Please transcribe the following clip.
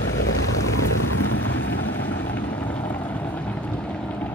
(no speech)